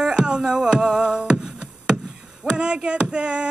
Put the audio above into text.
I'll know all. When I get there.